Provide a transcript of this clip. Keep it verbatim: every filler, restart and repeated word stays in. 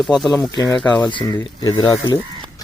పూతలో ముఖ్యంగా కావాల్సింది ఎదురాకులు.